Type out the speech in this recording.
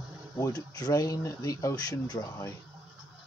Would drain the ocean dry.